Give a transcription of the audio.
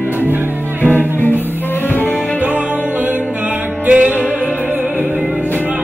Darling, I guess.